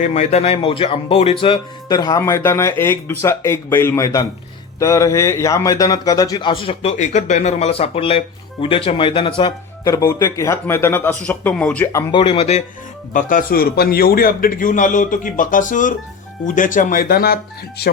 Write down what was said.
हे मैदान आहे मौजे आंबवडीचं. तर हा मैदान आहे एक दुसरा एक बैल मैदान. तर हे ह्या मैदानात कदाचित असू शकतो, एकच बॅनर मला सापडलाय उद्याच्या मैदानाचा, तर बहुतेक ह्याच मैदानात असू शकतो मौजे आंबवडीमध्ये बकासूर. पण एवढी अपडेट घेऊन आलो होतो की बकासूर उद्याच्या मैदानात.